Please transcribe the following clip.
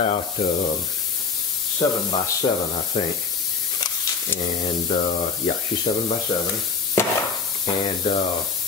About 7 by 7, I think. And yeah, she's 7 by 7. And